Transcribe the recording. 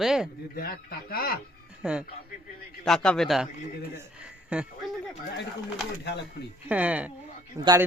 দেখ টাকা। হ্যাঁ, তাকাবে না। হ্যাঁ, গাড়ি।